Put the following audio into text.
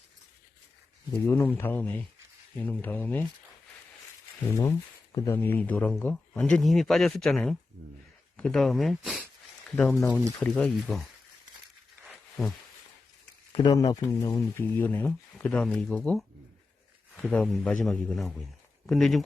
이거 요놈 다음에, 요놈 다음에, 요놈, 그 다음에 이 노란 거. 완전 힘이 빠졌었잖아요. 그 다음에, 그 다음 나온 이파리가 이거. 그 다음 나온 잎이 이거네요. 그 다음에 이거고, 그 다음 마지막 이거 나오고 있는 거. 근데 지금